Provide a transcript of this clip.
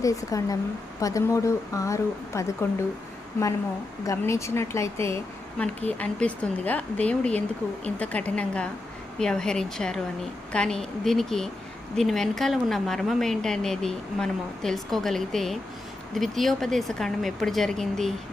దేశకాండం 13, 6, 11 మనము గమనించినట్లయితే మనకి అనిపిస్తుందిగా దేవుడు ఎందుకు ఇంత కఠినంగా వ్యవహరించారు అని. కానీ దీని వెనకాల ఉన్న మర్మం ఏంటనేది మనము తెలుసుకోగలిగితే, ద్వితీయోపదేశకాండం ఎప్పుడు జరిగింది?